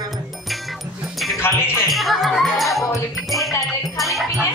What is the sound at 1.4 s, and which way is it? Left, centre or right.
Music, left.